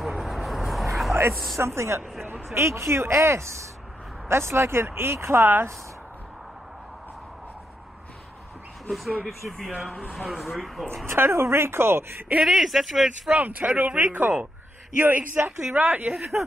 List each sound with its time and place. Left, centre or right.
0.0 s vehicle: centre
1.8 s speech: right
8.8 s speech: centre
11.1 s speech: right
12.4 s speech: centre
13.4 s speech: right